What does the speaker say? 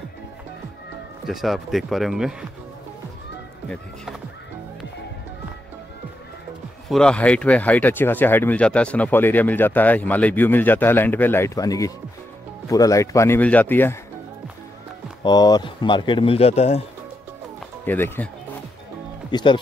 जैसा आप देख पा रहे होंगे। ये देखिए पूरा हाइट पे, हाइट अच्छी खासी हाइट मिल जाता है, स्नोफॉल एरिया मिल जाता है, हिमालय व्यू मिल जाता है लैंड पे, लाइट पानी की पूरा लाइट पानी मिल जाती है और मार्केट मिल जाता है। ये देखिए इस तरफ।